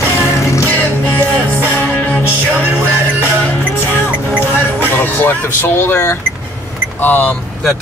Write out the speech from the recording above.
Little Collective Soul there. That